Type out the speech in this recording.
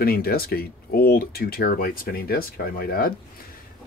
Spinning disc, a old 2 terabyte spinning disc, I might add.